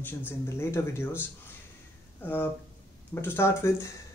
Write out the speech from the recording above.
In the later videos. But to start with,